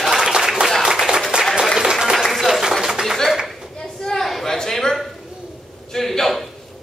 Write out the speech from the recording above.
Good job. All right, everybody turn by themselves. Yes, sir? Yes, sir. Right chamber. Trinity, go.